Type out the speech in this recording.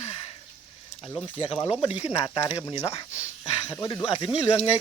อารมณ์เสียครับ อารมณ์บ่ดีขึ้นหน้าตาเด้อครับมื้อนี้เนาะ คันว่าดูๆ อาจสิมีเรื่องใหญ่